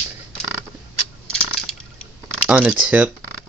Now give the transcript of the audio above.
On the tip.